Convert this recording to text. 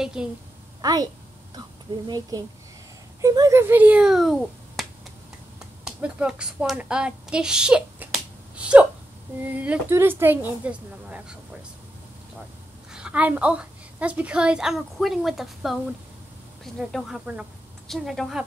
I going to be making a Minecraft video! Xbox One edition. So let's do this thing, and this is not my actual voice. Sorry. That's because I'm recording with the phone because I don't have enough. Since I don't have